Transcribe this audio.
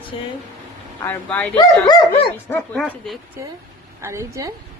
আর বাইরে বৃষ্টি পড়ছে দেখছে। আর এই যে।